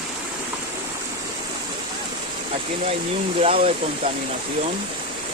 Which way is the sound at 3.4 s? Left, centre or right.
Right.